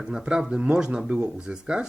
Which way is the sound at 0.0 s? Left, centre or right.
Centre.